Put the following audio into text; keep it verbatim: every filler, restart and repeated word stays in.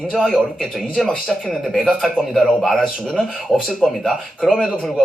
인정하기 어렵겠죠. 이제 막 시작했는데 매각할 겁니다라고 말할 수는 없을 겁니다. 그럼에도 불구하고.